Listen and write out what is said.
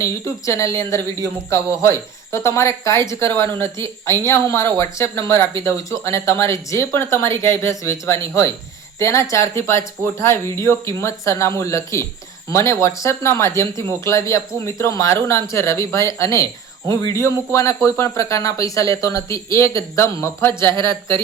YouTube ચેનલની અંદર video મુકાવવો હોય તો તમારે કાંઈ જ કરવાનું નથી. અહીંયા હું મારો વોટ્સએપ નંબર આપી દઉં છું અને તમારે જે પણ તમારી ગાય ભેંસ વેચવાની હોય તેના 4થી 5 ફોટા, વિડીયો, કિંમત, સરનામું લખી મને વોટ્સએપના માધ્યમથી મોકલાવી આપવું. મિત્રો, મારું નામ છે રવિભાઈ અને હું વિડીયો મૂકવાના કોઈ પણ પ્રકારના પૈસા લેતો નથી. એકદમ મફત જાહેરાત કરી.